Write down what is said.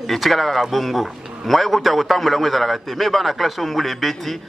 Etikala kaka bongo, moyen kuta kotambola yango ezalaka te. Me bana classe oyo mbula ebeti.